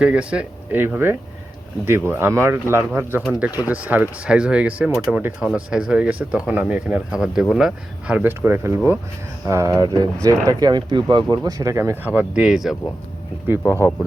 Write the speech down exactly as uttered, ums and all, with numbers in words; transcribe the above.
গেছে, এইভাবে দিব। আমার লার্ভার যখন দেখবো যে সাইজ হয়ে গেছে, মোটামুটি খাওয়ানোর সাইজ হয়ে গেছে, তখন আমি এখানে আর খাবার দেবো না, হারভেস্ট করে ফেলবো। আর যেটাকে আমি পিউপা করব সেটাকে আমি খাবার দিয়ে যাব পিউপা হওয়া পর্যন্ত।